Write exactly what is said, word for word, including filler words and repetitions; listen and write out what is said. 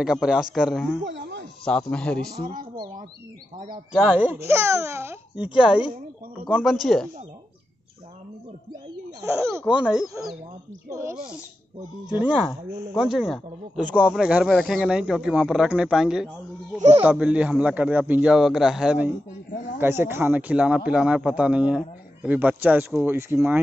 का प्रयास कर रहे हैं। साथ में है रिसु। क्या है ये? क्या है? कौन पंछी है? कौन है? चिड़िया है? कौन चिड़िया? तो इसको अपने घर में रखेंगे नहीं, क्योंकि वहाँ पर रख नहीं पाएंगे, कुत्ता बिल्ली हमला कर देगा, पिंजरा वगैरह है नहीं, कैसे खाना खिलाना पिलाना है पता नहीं है। अभी बच्चा इसको, इसकी माँ।